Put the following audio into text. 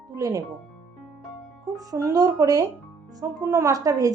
তুলে নেব। খুব সুন্দর করে সম্পূর্ণ মাছটা ভেজে।